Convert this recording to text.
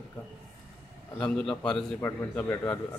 का अल्हम्दुलिल्लाह forest department का भी।